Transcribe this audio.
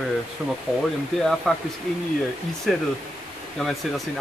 Svømmer crawl, jamen det er faktisk ind i isættet, når man sætter sin.